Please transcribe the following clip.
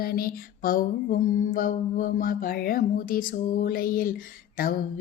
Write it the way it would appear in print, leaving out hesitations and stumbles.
பவ்வும் வவ்வும பழமுதிர் சோலையில்.